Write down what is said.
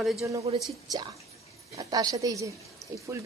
আমাদের জন্য করেছি চা, আর তার সাথে এই যে এই ফুল।